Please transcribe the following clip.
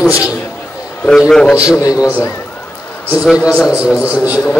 Пушкин, про ее волшебные глаза. «За твои глаза» называется следующая композиция.